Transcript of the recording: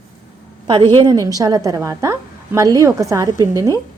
15 నిమిషాల తర్వాత మళ్ళీ ఒకసారి పిండిని